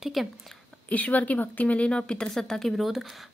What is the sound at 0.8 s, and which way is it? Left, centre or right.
A woman's voice, left.